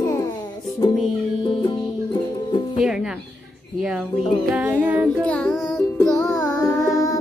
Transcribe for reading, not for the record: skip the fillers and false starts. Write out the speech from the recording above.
Me. Here na. Yeah, we gonna go. Go.